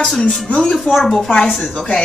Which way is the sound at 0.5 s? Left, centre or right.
Left.